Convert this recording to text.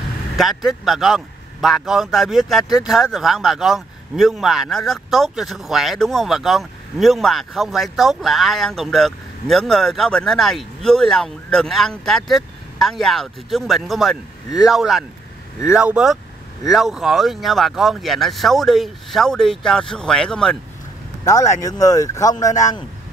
Cá trích bà con, bà con ta biết cá trích hết rồi phải không bà con? Nhưng mà nó rất tốt cho sức khỏe đúng không bà con? Nhưng mà không phải tốt là ai ăn cũng được. Những người có bệnh thế này vui lòng đừng ăn cá trích, ăn vào thì chứng bệnh của mình lâu lành, lâu bớt, lâu khỏi nha bà con, và nó xấu đi cho sức khỏe của mình. Đó là những người không nên ăn.